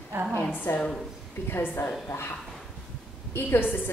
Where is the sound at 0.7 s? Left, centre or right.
Left.